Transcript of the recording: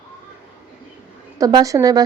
তো বাসনে।